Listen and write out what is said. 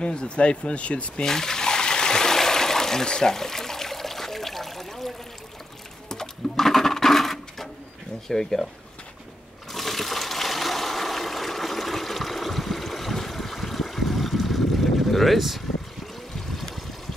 The siphons should spin on the side. And here we go. There is.